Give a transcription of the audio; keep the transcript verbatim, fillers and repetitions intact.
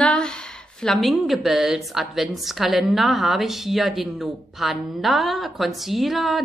Flamingo Bells Adventskalender habe ich hier den No Panda Concealer.